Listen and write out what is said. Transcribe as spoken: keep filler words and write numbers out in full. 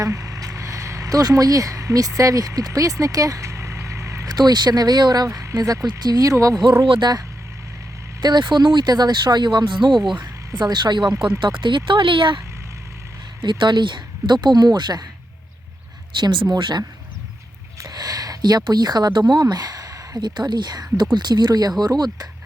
Тож, мої місцеві підписники, хто ще не виорав, не закультивірував города, телефонуйте, залишаю вам знову, залишаю вам контакти Віталія. Віталій допоможе, чим зможе. Я поїхала до мами, Віталій докультивірує город.